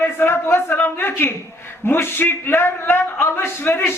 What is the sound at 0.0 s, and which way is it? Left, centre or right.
A man's voice, left.